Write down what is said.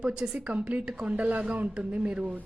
వచ్చేసి కంప్లీట్ కొండలాగా ఉంటుంది. మీరు